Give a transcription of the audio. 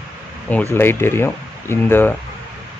உங்களுக்கு லைட் எரியும். இந்த.